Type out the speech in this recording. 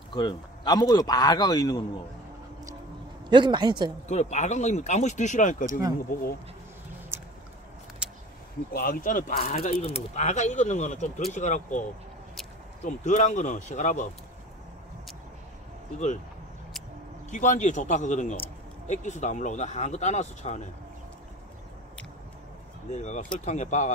그래. 따먹어요. 빨갛게 있는 거는 거. 여기 많이 있어요. 그래, 빨간 거 있는 거 까무시 드시라니까, 저기 있는 거 보고. 꽉 있잖아요. 빨가 익었는 거. 빨가 익었는 거는 좀 덜 시가랍고, 좀 덜한 거는 시가랍어. 이걸 기관지에 좋다 하거든요. 액기스 담으려고 나 한거 따놨어, 차 안에. 내일 가가 설탕에 박아.